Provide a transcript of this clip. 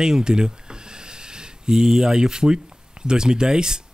Nenhum, entendeu? E aí eu fui, 2010.